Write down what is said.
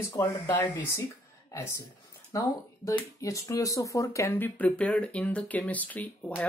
Is called dibasic acid. Now the H2SO4 can be prepared in the chemistry via